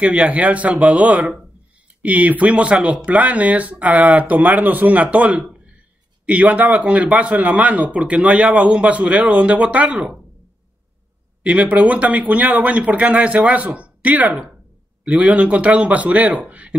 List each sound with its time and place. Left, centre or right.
0.0 s speech: centre
5.4 s a sound: centre
6.2 s speech: right
11.4 s speech: centre